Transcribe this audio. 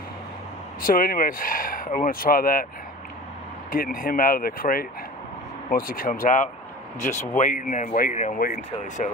So anyways, I want to try that, getting him out of the crate once he comes out, just waiting and waiting and waiting until he settles.